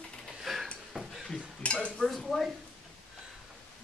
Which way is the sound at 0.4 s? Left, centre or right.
Centre.